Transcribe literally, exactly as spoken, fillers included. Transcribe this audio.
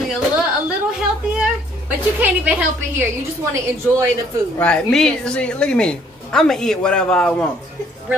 A little, a little healthier, but you can't even help it here. You just want to enjoy the food. Right. Me, see, look at me. I'm gonna eat whatever I want.